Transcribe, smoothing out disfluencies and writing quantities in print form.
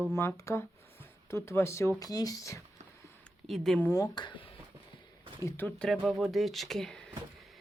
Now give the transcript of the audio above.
Матка. Тут Васьок їсть, і димок, і тут треба водички.